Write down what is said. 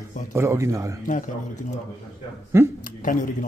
Oder Original? Nein, keine Original. Hm? Keine Original.